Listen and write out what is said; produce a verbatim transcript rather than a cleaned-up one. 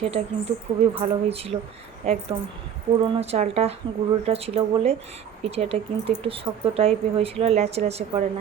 এটা কিন্তু খুবই ভালো হয়েছিল একদম। পুরোনো চালটা গুঁড়োটা ছিল বলে পিঠেটা কিন্তু একটু শক্ত টাইপের হয়েছিল, ল্যাচে ল্যাচে করে না।